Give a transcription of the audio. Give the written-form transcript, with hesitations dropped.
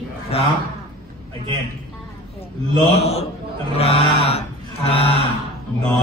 ครับ Again. ลดราคาน้อย.